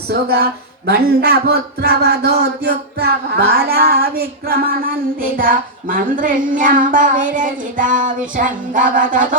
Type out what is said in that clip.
സുഖ ഭണ്ഡപുത്രവധോദ്യുക്ത ബാലാവിക്രമനന്ദിത മന്ത്രിണ്യംബ വിരചിത വിഷംഗവതോ.